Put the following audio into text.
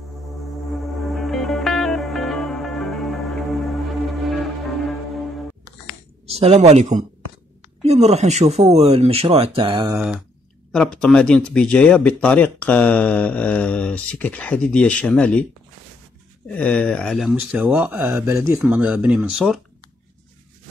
السلام عليكم. اليوم نروح نشوفوا المشروع تاع ربط مدينة بجاية بالطريق السكك الحديدية الشمالي على مستوى بلدية بني منصور.